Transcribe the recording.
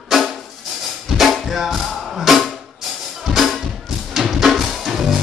Yeah.